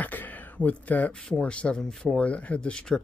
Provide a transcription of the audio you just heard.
With that 474 that had the strip.